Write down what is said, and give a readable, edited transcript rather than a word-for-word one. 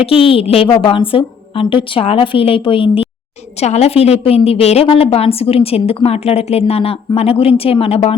లేవా బాండ్స్ అంటూ చాలా ఫీల్ అయిపోయింది. చాలా ఫీల్ అయిపోయింది. వేరే వాళ్ళ బాండ్స్ గురించి ఎందుకు మాట్లాడట్లేదు నాన్న, మన గురించే మన బాండ్స్.